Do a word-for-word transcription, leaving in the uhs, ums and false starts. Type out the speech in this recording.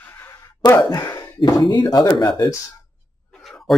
But if you need other methods, or